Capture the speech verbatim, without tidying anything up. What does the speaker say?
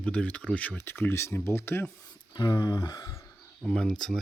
Буде відкручувати колісні болти. Е, У мене це на.